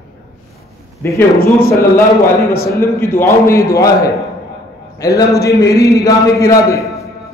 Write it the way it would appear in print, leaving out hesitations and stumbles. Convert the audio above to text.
देखिए हुजूर सल्लल्लाहु अलैहि वसल्लम की दुआओं में ये दुआ है, अल्लाह मुझे मेरी निगाह में गिरा दे।